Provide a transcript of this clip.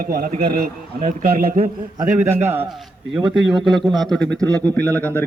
అనధికారులకు, అదేవిధంగా యువతి యువకులకు, నాతోటి మిత్రులకు, పిల్లలకు అందరికీ.